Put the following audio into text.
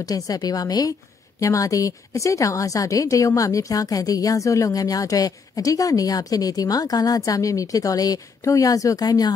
တင်ဆက်ပေးပါမယ်။မြန်မာသည်အရှေ့တောင်အာရှတွင်တရုတ်မှမြစ်ဖျားခံသည့်ရာဇဝတ်လုပ်ငန်းများအတွက်အဓိကနေရာဖြစ်နေသည်မှာကာလကြာမြင့်မည်ဖြစ်တော်လေထိုရာဇဝတ်ဂိုဏ်းများ။